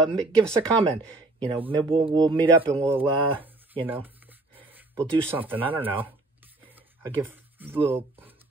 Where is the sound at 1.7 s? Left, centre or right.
Centre.